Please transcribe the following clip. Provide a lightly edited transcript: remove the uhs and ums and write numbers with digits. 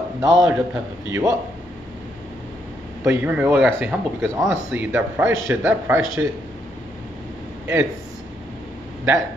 Knowledge will puff you up. But you remember, you always gotta stay humble, because honestly, that pride shit, it's that.